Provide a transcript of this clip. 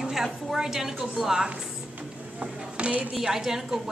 You have four identical blocks made the identical